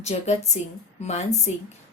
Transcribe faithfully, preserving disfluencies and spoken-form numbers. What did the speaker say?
Jagat Singh, Mansingh.